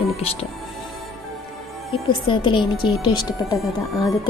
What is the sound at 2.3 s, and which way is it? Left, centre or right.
Speech, centre.